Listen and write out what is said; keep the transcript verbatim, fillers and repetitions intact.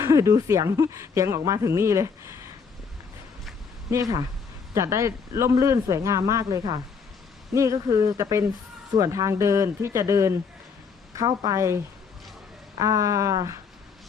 ดูเสียงเสียงออกมาถึงนี่เลย นี่ค่ะ จัดได้ร่มรื่นสวยงามมากเลยค่ะ นี่ก็คือจะเป็นส่วนทางเดินที่จะเดินเข้าไป อ่า